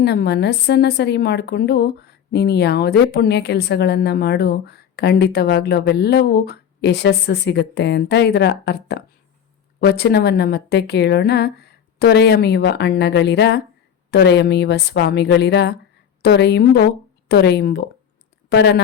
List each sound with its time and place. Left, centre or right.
0.0 s a woman's voice: left